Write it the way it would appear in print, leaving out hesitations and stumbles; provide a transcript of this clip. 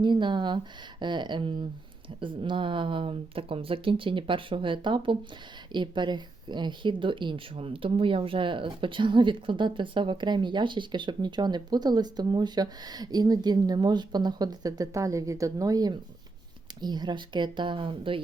На такому закінченні першого етапу і перехід до іншого. Тому я вже почала відкладати все в окремі ящички, щоб нічого не путалось, тому що іноді не можеш понаходити деталі від одної іграшки та до.